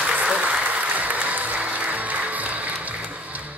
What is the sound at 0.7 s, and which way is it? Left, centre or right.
Music, right.